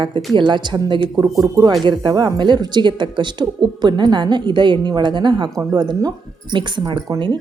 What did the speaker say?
ಆಗ್ತೈತಿ, ಎಲ್ಲ ಚೆಂದಾಗಿ ಕುರು ಕುರು ಕುರು ಆಗಿರ್ತಾವೆ. ಆಮೇಲೆ ರುಚಿಗೆ ತಕ್ಕಷ್ಟು ಉಪ್ಪನ್ನು ನಾನು ಇದೇ ಎಣ್ಣೆ ಒಳಗನ ಹಾಕ್ಕೊಂಡು ಅದನ್ನು ಮಿಕ್ಸ್ ಮಾಡ್ಕೊಂಡಿನಿ.